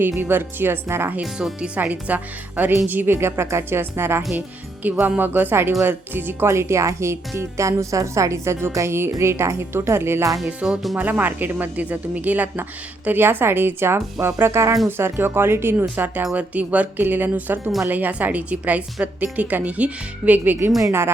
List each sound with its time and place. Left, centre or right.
0.2 s speech: right
1.2 s speech: centre; by 3.2 s right
3.2 s speech: right
4.4 s speech: right
10.6 s speech: centre
10.9 s speech: right
16.3 s speech: right